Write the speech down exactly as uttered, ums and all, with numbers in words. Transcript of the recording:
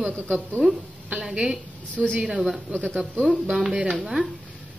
ఒక కప్పు, అలాగే సూజీ రవ్వ ఒక కప్పు, బాంబే రవ్వ.